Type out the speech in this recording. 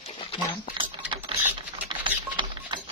น้ำ